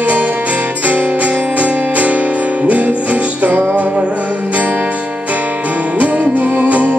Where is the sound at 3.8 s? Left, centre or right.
Right.